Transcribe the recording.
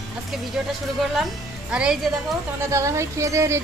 আজকে ভিডিওটা শুরু করলাম। আর এই যে দেখো তোমাদের দাদাভাই খেয়ে দিয়ে।